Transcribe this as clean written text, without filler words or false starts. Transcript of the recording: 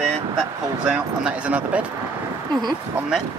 There, that pulls out, and that is another bed on there.